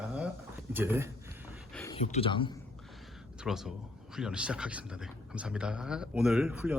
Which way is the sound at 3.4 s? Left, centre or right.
Centre.